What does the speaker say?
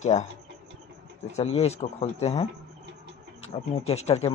क्या है। तो चलिए इसको खोलते हैं अपने टेस्टर के।